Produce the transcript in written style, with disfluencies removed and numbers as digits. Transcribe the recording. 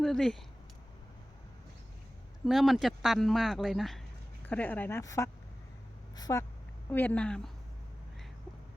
ดูดิ เนื้อมันจะตันมากเลยนะเขาเรียกอะไรนะ ฟักเวียดนาม